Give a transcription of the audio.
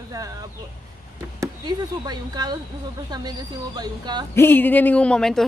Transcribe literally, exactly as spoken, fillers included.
O sea, dice sus bayuncados, nosotros también decimos bayuncados. Y en ningún momento.